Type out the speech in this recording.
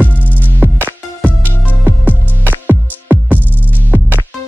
(no speech)